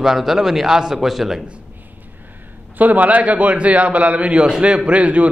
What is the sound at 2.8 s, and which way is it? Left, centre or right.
A man's voice, right.